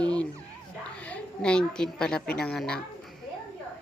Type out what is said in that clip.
19 pala pinanganak.